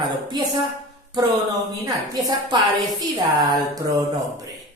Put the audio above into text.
Pieza pronominal, pieza parecida al pronombre.